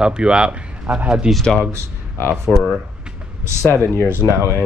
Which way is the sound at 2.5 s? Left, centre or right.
Left.